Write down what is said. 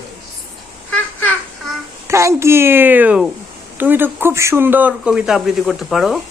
Thank you. তুমি তো খুব সুন্দর কবিতা আবৃত্তি করতে পারো।